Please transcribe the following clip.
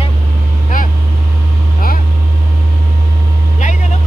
Ha. Đó. Lấy cái nước.